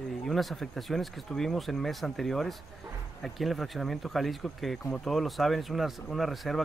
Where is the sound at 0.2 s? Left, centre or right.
Centre.